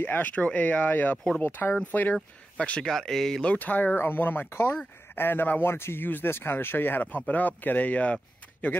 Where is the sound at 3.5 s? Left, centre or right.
Left.